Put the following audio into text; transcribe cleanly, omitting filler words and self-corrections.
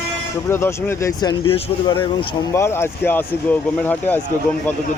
সুপ্রিয় দর্শক দেখছেন বৃহস্পতিবার এবং সোমবার আজকে আসি গমের হাটে। আজকে গম কত কি?